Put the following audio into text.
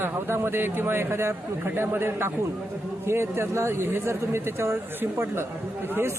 हौदामध्ये किंवा एखाद्या खड्ड्यामध्ये टाकून हे त्यातला हे जर तुम्ही त्याच्यावर शिंपडलं तर हे.